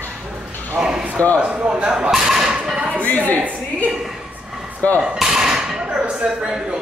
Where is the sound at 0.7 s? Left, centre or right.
Centre.